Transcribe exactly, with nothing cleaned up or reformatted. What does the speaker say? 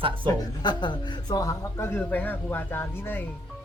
สะสม ซอหาก็คือไปห้าครูบาอาจารย์ที่ใน